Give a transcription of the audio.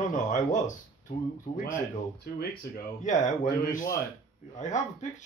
No, I was 2 weeks ago. 2 weeks ago? Yeah, when doing what? I have a picture.